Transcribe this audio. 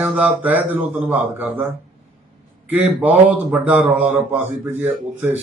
دا تہہ دلوں دھنواد کردا کہ بہت وڈا رولا رپا سی وی جے اوتھے۔